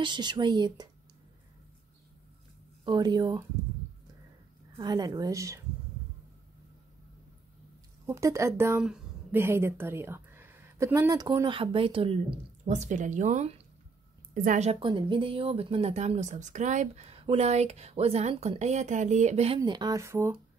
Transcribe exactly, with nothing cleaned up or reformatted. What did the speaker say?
رش شوية اوريو على الوجه وبتتقدم بهيدي الطريقة. بتمنى تكونوا حبيتوا الوصفة لليوم. إذا عجبكم الفيديو بتمنى تعملوا subscribe و like، وإذا عندكم أي تعليق بهمني أعرفه.